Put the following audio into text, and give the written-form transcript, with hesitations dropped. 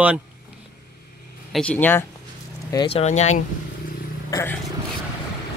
Anh chị nhá. Thế cho nó nhanh.